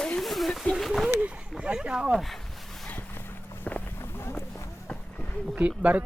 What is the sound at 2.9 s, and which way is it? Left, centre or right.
Boat, left.